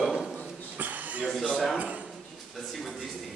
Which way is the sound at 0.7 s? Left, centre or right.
Right.